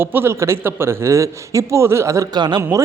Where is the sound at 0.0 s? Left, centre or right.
Right.